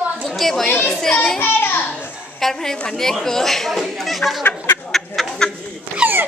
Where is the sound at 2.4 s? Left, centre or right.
Centre.